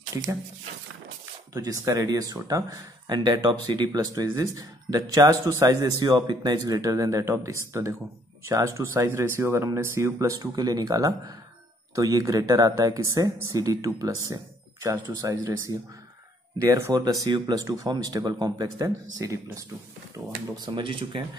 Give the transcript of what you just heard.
ठीक है, तो जिसका रेडियस छोटा, and that of Cd+2 is this, the charge to size ratio of इतना is greater than that of this. तो देखो charge to size ratio अगर हमने Cu+2 के लिए निकाला तो ये ग्रेटर आता है किससे, Cd2+ से, charge to size ratio. Therefore the Cu+2 form stable complex than Cd+2। तो हम लोग समझ ही चुके हैं।